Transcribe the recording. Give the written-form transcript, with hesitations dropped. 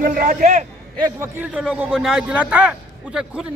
राज है। एक वकील जो लोगों को न्याय दिलाता है उसे खुद।